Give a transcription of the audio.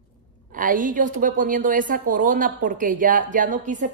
Ahí yo estuve poniendo esa corona porque ya no quise.